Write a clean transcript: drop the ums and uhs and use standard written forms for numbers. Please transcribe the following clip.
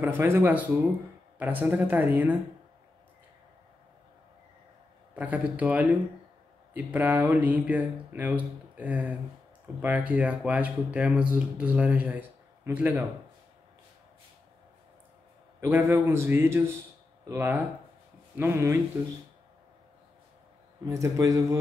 Para Foz do Iguaçu, para Santa Catarina, para Capitólio e para Olímpia, né, o parque aquático Termas dos Laranjais. Muito legal. Eu gravei alguns vídeos lá, não muitos, mas depois eu vou.